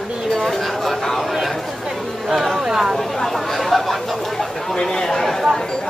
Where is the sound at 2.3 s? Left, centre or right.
Centre.